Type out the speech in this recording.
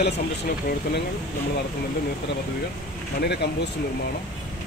സംരക്ഷണ പ്രവർത്തനങ്ങൾ നമ്മൾ നടത്തുന്നുണ്ട്. നീർത്തട പദ്ധതികൾ, മണ്ണിര കമ്പോസ്റ്റ് നിർമ്മാണം.